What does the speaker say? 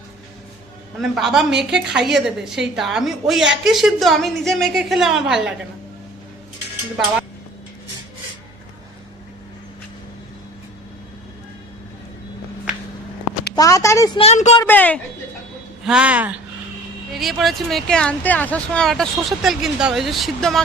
মানে বাবা মেখে খাইয়ে দেবে সেইটা। আমি ওই একই সিদ্ধ আমি নিজে মেখে খেলে আমার ভাল লাগে না, কিন্তু বাবা তাড়াতাড়ি স্নান করবে। হ্যাঁ, বেরিয়ে পড়েছি মেয়েকে আনতে। আসার সময় একটা সর্ষের তেল কিনতে হবে, এই যে সিদ্ধ।